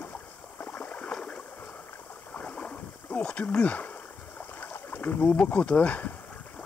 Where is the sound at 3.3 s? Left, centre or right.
Left.